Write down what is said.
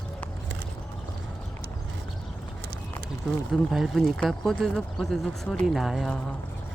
그래도 눈 밟으니까 뽀드득 뽀드득 소리 나요.